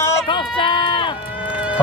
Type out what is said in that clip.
コフちゃん。